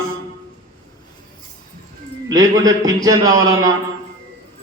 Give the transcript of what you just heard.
లేకుంటే పింఛన్ రావాలన్నా.